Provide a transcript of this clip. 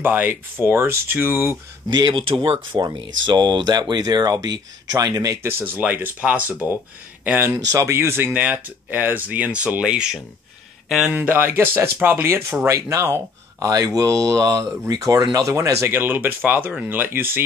By fours to be able to work for me. So that way there I'll be trying to make this as light as possible. And so I'll be using that as the insulation. And I guess that's probably it for right now. I will record another one as I get a little bit farther and let you see.